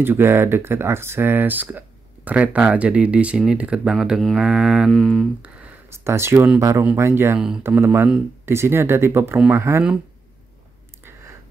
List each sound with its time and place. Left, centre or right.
0.0 s speech: right; by 3.9 s centre
3.9 s mantra: centre
4.9 s speech: centre
5.9 s speech: right
7.3 s mantra: centre
7.6 s speech: right